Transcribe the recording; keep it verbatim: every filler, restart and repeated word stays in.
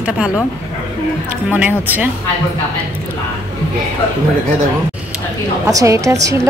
ভালো মনে হচ্ছে। তুমি এটা খেয়ে দেখো। আচ্ছা, এটা ছিল।